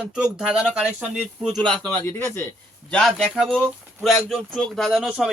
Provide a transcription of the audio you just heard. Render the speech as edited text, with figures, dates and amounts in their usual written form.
চোখ ধাঁধানো কালেকশন নিয়ে পুরো চলে আসলাম আজকে, ঠিক আছে? যা দেখাবো পুরো একদম চোখ ধাঁধানো সব।